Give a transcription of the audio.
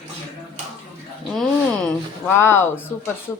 Wow, super super.